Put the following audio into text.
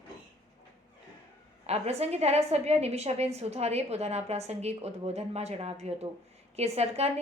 આ પ્રસંગે ધારાસભ્ય નિમિષાબેન સુથારે પોતાના પ્રાસંગિક ઉદ્બોધનમાં જણાવ્યું હતું કે સરકારની